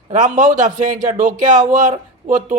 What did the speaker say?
रामभाऊ धापसे यांच्या डोक्यावर व